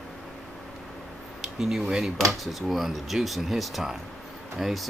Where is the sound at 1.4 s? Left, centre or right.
Centre.